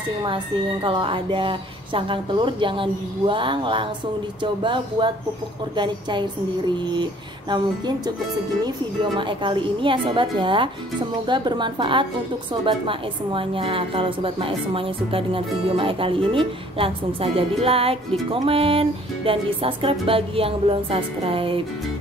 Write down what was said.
Masing-masing. Kalau ada cangkang telur jangan dibuang, langsung dicoba buat pupuk organik cair sendiri. Nah, mungkin cukup segini video Mae kali ini ya sobat ya. Semoga bermanfaat untuk sobat Mae semuanya. Kalau sobat Mae semuanya suka dengan video Mae kali ini, langsung saja di like, di komen, dan di subscribe bagi yang belum subscribe.